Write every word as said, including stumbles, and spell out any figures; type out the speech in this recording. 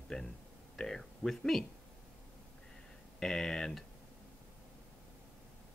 Been there with me. And